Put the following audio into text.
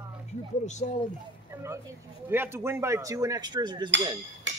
If you put a solid. We have to win by 2 in extras or just win?